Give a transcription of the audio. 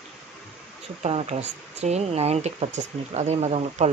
சூப்பரான colours. 390க்கு purchase பண்ணிக்கலாம். அதே மாதிரி உங்களுக்கு.